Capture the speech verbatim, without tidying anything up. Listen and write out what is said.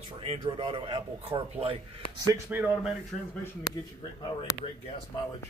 For Android Auto, Apple CarPlay, six-speed automatic transmission to get you great power and great gas mileage.